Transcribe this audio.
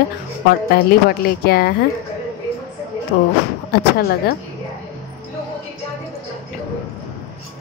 और पहली बार लेके आया है तो अच्छा लगा।